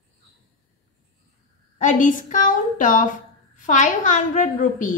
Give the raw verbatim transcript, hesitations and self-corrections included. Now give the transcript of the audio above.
A discount of five hundred rupees.